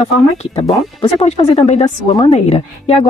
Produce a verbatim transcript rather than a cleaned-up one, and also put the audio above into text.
Forma aqui, tá bom? Você pode fazer também da sua maneira. E agora